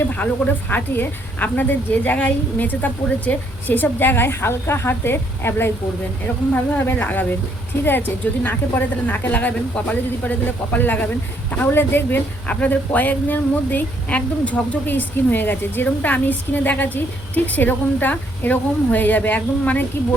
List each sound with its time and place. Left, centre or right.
0.2 s a woman's voice: centre
12.5 s a woman's voice: left